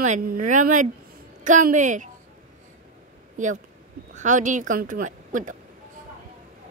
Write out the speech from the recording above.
Ramad, come here. Yep. How did you come to my... What the?